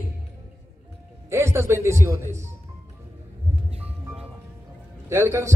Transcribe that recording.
Estas bendiciones. Te alcanzarán.